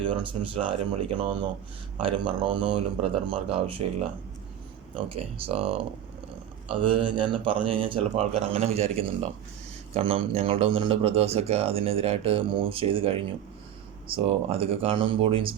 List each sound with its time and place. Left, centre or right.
0.0 s a man's voice: right
4.9 s a man's voice: right